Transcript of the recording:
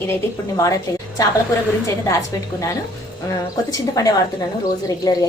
ఇదైతే ఇప్పుడు నేను వాడట్లేదు. చేపల కూర గురించి అయితే దాచిపెట్టుకున్నాను. కొత్త చింతపండే వాడుతున్నాను రోజు రెగ్యులర్గా.